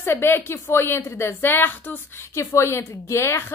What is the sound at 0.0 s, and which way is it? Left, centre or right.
A woman's voice, left.